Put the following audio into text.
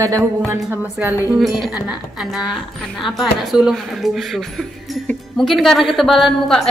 Ada hubungan sama sekali. Ini anak sulung, anak bungsu. Mungkin karena ketebalan muka.